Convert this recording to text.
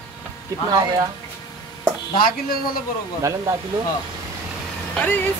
कितना हो गया? 10 किलो झालं बरोबर. झालं ना 10 किलो? हा. अरे.